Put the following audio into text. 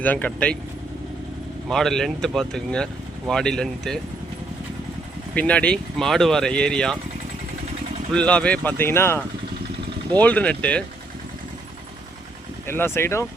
இதுதான் கட்டை. மாடு லென்த்து பார்த்துக்குங்க, வாடி லென்த்து. பின்னாடி மாடு வர ஏரியா ஃபுல்லாகவே பார்த்தீங்கன்னா போல்டு நெட்டு, எல்லா சைடும்.